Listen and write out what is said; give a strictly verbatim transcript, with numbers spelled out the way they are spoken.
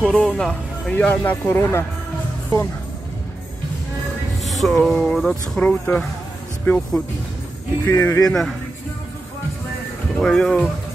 Corona, een jaar na corona. Zo, dat is grote speelgoed. Ik vind je winnen. Oh, yo.